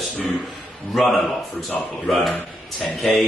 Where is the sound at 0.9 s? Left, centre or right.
Centre.